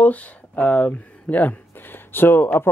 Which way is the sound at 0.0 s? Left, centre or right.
Left.